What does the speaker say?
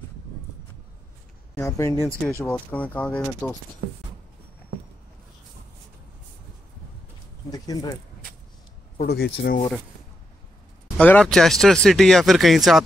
यहाँ पे इंडियंस की रेशो बहुत कम है। कहाँ गए मेरे दोस्त, दिख ही नहीं रहे, फोटो खींच रहे हैं वो रहे। अगर आप चेस्टर सिटी या फिर कहीं से आते